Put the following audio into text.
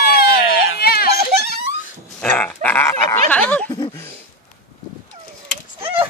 Yeah.